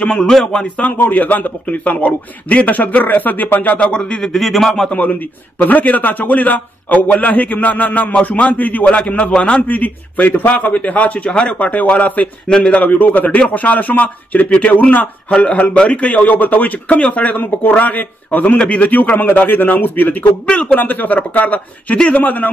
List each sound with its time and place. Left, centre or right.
0.3 s a man's voice: centre
1.1 s a man's voice: left
3.8 s a man's voice: left
4.4 s a man's voice: centre
5.6 s a man's voice: left
8.8 s a man's voice: left
9.6 s speech: left
11.5 s speech: left
12.4 s a man's voice: left
12.7 s speech: left
15.3 s a man's voice: left